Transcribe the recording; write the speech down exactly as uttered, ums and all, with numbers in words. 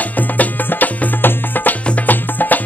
(no speech)